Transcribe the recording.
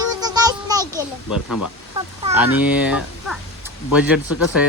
काहीच नाही केलं. बरं थांबा. आणि बजेटचं कसं आहे?